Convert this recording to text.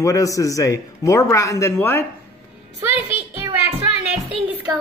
What else does it say? More rotten than what? Sweaty feet, earwax, rotten eggs, stinky skunk.